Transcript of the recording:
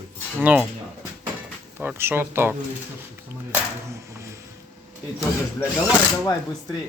Ну. Так що так. И тоже ж, блядь, давай, давай, быстрее.